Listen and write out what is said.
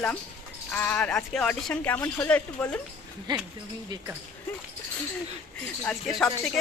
আর আজকে অডিশন কেমন হলো একটু বলুন। একদমই বেকার। আজকে সব থেকে।